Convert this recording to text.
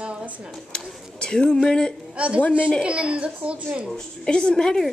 No, that's not. 2 minute, 1 minute. Chicken in the cauldron. It doesn't matter.